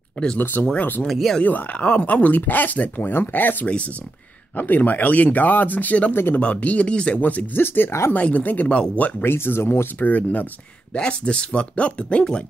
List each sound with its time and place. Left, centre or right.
0.4 s speech: left
1.0 s speech: centre
1.4 s speech: left
3.6 s speech: left
4.6 s speech: left
6.1 s speech: left
6.5 s speech: left
7.2 s speech: left
8.1 s speech: left
8.6 s speech: left
9.2 s speech: left
9.9 s speech: left
10.9 s speech: left